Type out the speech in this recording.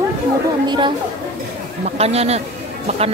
Murah murah. Makannya.